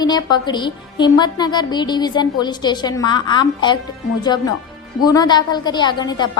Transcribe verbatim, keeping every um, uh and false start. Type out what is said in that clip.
ને પકડી Himmatnagar B division police સ્ટેશનમાં આર્મ એક્ટ મુજબનો ગુનો દાખલ કરી આગળની તપાસ.